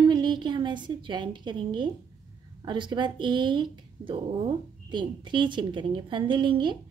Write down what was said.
में लेके हम ऐसे ज्वाइंट करेंगे और उसके बाद 1 2 3 3 चेन करेंगे, फंदे लेंगे।